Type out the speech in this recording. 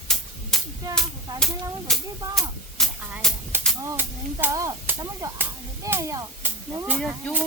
Kuv xav thiab lawv muab cov dej pab. Ntawd lawv muab cov dej yom. Yog cub.